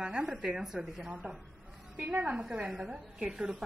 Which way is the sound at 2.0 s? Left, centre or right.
Right.